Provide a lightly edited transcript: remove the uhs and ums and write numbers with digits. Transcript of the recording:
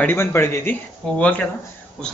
गाड़ी बंद पड़ गई थी। वो हुआ क्या था, उसका।